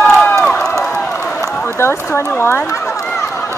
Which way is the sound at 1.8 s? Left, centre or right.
Left.